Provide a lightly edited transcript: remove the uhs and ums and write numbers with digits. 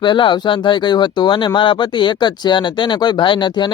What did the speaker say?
પહેલા અવસાન થઈ ગયું હતું અને મારા પતિ એક જ છે અને તેને કોઈ ભાઈ નથી અને.